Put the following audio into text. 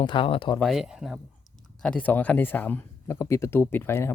รองเท้าถอดไว้นะครับ ขั้นที่2ขั้นที่3แล้วก็ปิดประตูปิดไว้นะครับ